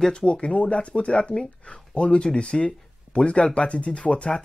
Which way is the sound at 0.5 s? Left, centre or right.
Left.